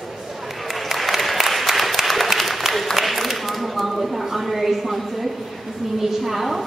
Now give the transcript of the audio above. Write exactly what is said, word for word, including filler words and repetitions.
Along with our honorary sponsor, Miz Mimi Chow.